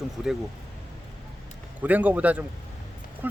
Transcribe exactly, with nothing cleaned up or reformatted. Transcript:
좀 고되고, 고된 거보다 좀.